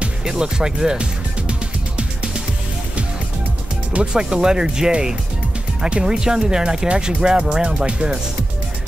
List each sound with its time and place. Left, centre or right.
0.2 s speech: centre
1.5 s music: right
4.0 s speech: centre